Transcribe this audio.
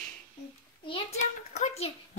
Niyet yapma.